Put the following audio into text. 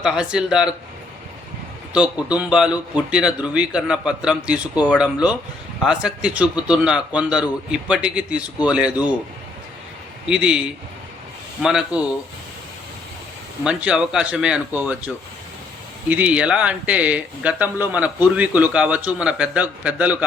తహసీల్దార్తో కుటుంబాలు పుట్టిన ధృవీకరణ పత్రం తీసుకోవడంలో ఆసక్తి చూపుతున్న కొందరు ఇప్పటికీ తీసుకోలేదు. ఇది మనకు మంచి అవకాశమే అనుకోవచ్చు. ఇది ఎలా అంటే, గతంలో మన పూర్వీకులు కావచ్చు, మన పెద్దలు.